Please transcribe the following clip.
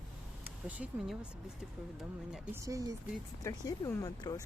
Пишіть мені в особисті повідомлення. І ще є, дивіться, трахеріума трошки.